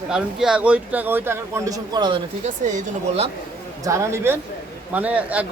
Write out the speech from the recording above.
কারণ কি ওই টাকার কন্ডিশন করা যায় না, ঠিক আছে? এই জন্য বললাম যারা নেবেন মানে এক।